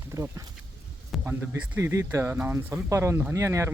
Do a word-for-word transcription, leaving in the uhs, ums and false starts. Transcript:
ಒಂದು ಬಿಸಿಲು ಇದೀತ, ನಾನು ಸ್ವಲ್ಪ ಒಂದು ಹನಿಯ ನೇರ.